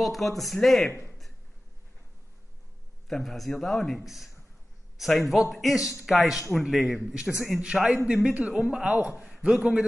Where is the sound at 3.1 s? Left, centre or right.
Centre.